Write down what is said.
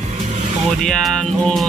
Kemudian.